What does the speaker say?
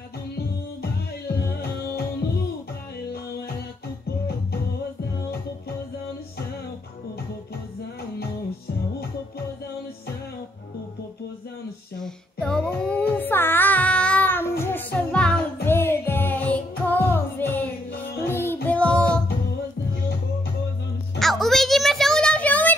Doufám, že se vám videjko líbilo. A uvidíme se u dalšího.